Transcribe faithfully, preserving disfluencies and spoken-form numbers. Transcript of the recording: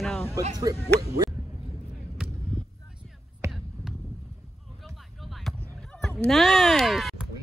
No. But Trip, where, where? Nice.